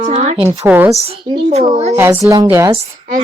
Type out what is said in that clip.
In force as long as.